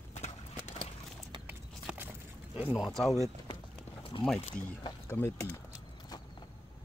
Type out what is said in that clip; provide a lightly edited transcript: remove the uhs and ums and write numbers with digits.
这烂走欲莫治，敢欲治？